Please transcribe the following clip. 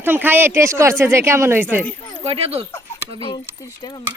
প্রথম খাইয়ে টেস্ট করছে যে কেমন হয়েছে। কয়টা তোর? 30 টাকা।